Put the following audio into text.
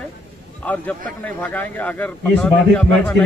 और जब तक नहीं भगाएंगे, अगर 15 दिन के अंदर में।